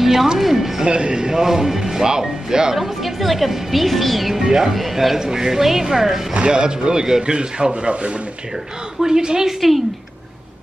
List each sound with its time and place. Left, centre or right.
0.0 s music: centre
0.8 s a man's voice: right
1.4 s speech: centre
2.8 s a woman's voice: centre
4.4 s a man's voice: right
4.7 s a woman's voice: centre
5.1 s speech: centre
6.5 s a man's voice: right
7.3 s a man's voice: right
9.0 s a man's voice: right